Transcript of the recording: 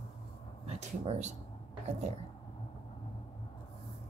My tubers right there.